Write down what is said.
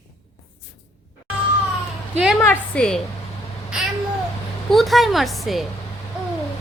কে মারছে? কোথায় মারছে?